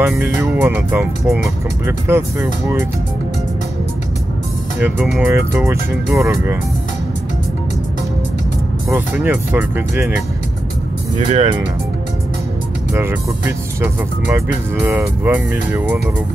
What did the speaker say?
Миллиона там в полных комплектациях будет. Я думаю, это очень дорого. Просто нет столько денег. Нереально даже купить сейчас автомобиль за 2 миллиона рублей.